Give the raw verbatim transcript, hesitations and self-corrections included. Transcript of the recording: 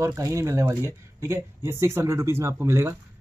और कहीं नहीं मिलने वाली है, ठीक है। ये six hundred rupees में आपको मिलेगा।